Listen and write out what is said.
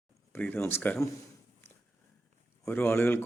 പ്രീതി നമസ്കാരം. ഓരോ ആളുകൾക്കും.